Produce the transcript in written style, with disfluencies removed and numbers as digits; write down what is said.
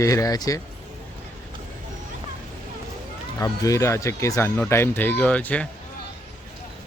જઈ રહ્યા છે. આપ જોઈ રહ્યા છે કે સાંજનો ટાઈમ થઈ ગયો છે.